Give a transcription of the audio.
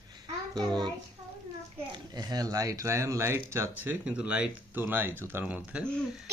তো হ্যাঁ, light, Ryan light চাচ্ছে, কিন্তু লাইট তো নাই জুতার মধ্যে।